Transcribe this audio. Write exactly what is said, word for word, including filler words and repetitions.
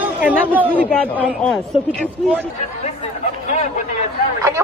And that looks really bad on us. So could you please just Can you